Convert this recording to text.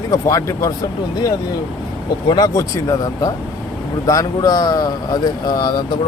ఇంకా 40% ఉంది, అది ఒక కొనాకు వచ్చింది అదంతా. ఇప్పుడు దాన్ని కూడా అదంతా కూడా.